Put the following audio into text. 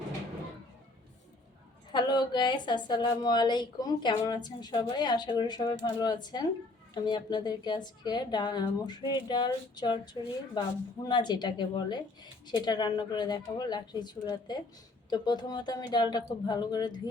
Hello guys, আসসালামু আলাইকুম। কেমন আছেন সবাই? আশা করি সবাই ভালো আছেন। আমি আপনাদেরকে আজকে মসুরির ডাল চচ্চড়ি বা ভুনা যেটাকে বলে সেটা রান্না করে দেখাবো লাকড়ি চুলাতে। তো প্রথমত আমি ডালটা খুব ভালো করে ধুয়ে